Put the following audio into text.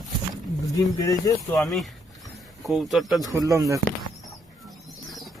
ডিম পেরেছে। তো আমি কবুতরটা ধরলাম, দেখো।